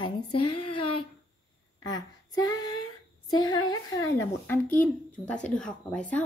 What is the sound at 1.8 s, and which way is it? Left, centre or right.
Female singing, centre.